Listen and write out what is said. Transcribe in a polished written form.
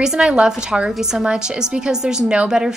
The reason I love photography so much is because there's no better